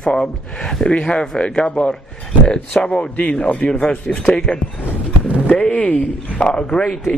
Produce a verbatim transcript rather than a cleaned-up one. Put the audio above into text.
Formed. We have uh, Gabor uh, Szabo, Dean of the University of Szeged. They are great in